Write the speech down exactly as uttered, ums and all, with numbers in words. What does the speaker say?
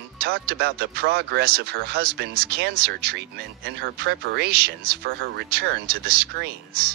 Talked about the progress of her husband's cancer treatment and her preparations for her return to the screens.